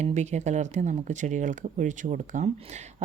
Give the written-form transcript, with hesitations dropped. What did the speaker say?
NPK കലർത്തി നമുക്ക് ചെടികൾക്ക് ഒഴിച്ചു കൊടുക്കാം.